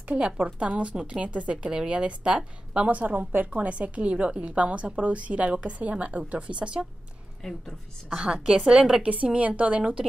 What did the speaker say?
Que le aportamos nutrientes del que debería de estar, vamos a romper con ese equilibrio y vamos a producir algo que se llama eutrofización. Eutrofización. Ajá, que es el enriquecimiento de nutrientes.